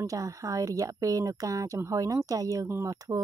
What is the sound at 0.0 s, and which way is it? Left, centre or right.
A woman's voice, right.